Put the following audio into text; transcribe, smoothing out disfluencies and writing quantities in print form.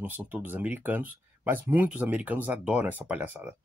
Não são todos americanos, mas muitos americanos adoram essa palhaçada.